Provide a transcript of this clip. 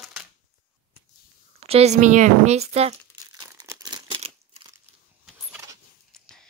Cześć, zmieniłem miejsce.